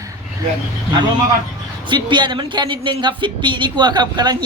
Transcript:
เลื่อน อ่ะรวมมาก่อน ฟิตเปียเนี่ยมันแค่นิดนึงครับ ฟิตปีดีกว่าครับกำลัง